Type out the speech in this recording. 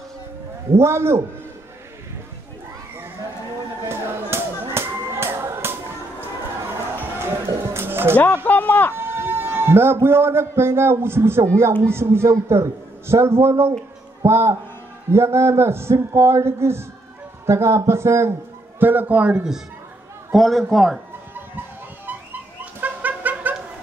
Waluh. Ia komwa. Me pwionek pein wisiwise, wia wisiwise teri. Cell phone o pwe iangahki me SIM card kis, de ka paseng telecard kis, calling card.